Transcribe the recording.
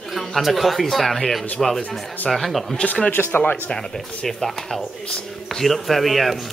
And the coffee's down here as well, isn't it? So hang on, I'm just going to adjust the lights down a bit to see if that helps. Because you look very.